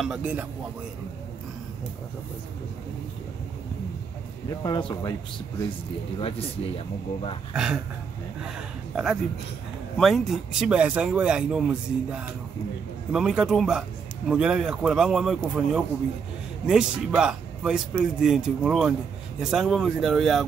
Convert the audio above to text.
Genda kuwa bweru. Ne Pallaso vice president, lwaki si ye yamugoba? Kakati manyi nti Sheebah yasangibwa yalina omuzindaalo. Emamuli Katumba mu byona byeyakola bamuwa microphone eyokubiri, naye Sheebah vice president mulonde yasangibwa omuzindaalo.